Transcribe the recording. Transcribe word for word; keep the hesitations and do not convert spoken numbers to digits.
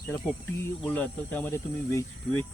त्याला पोपटी बोललं जातं. त्यामध्ये तुम्ही व्हेज व्हेज.